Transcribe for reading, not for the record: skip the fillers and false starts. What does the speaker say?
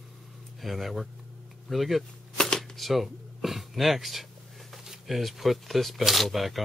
And that worked really good. So next is put this bezel back